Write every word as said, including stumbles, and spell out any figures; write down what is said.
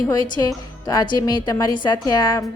હોય છે. તો આજે મેં તમારી સાથે આ.